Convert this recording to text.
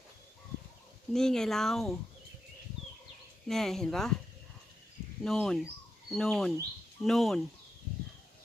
นี่ไงเรา เนี่ยเห็นปะ นู่น นู่น นู่น